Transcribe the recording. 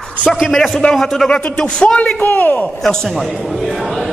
Só quem merece toda a honra, toda a glória, todo o teu fôlego é o Senhor.